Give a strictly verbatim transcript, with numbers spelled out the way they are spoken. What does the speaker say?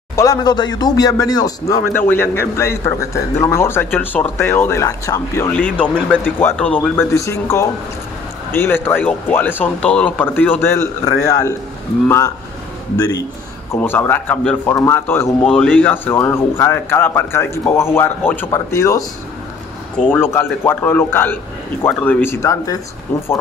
Hola amigos de YouTube, bienvenidos nuevamente a William Gameplay. Espero que estén de lo mejor. Se ha hecho el sorteo de la Champions League dos mil veinticuatro dos mil veinticinco y les traigo cuáles son todos los partidos del Real Madrid. Como sabrás, cambió el formato, es un modo liga. Se van a jugar, cada, cada equipo va a jugar ocho partidos con un local de cuatro de local y cuatro de visitantes. Un formato.